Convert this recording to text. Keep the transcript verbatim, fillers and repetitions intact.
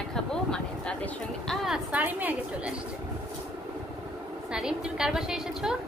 দেখাবো, মানে তাদের সঙ্গে। আ সারিমে আগে চলে আসছে। সারিম, তুমি কার বাসায় এসেছো?